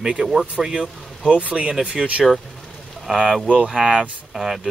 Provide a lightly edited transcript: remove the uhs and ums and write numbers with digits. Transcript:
Make it work for you. Hopefully in the future we'll have the